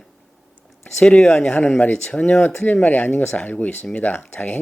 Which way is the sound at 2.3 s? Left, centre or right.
Left.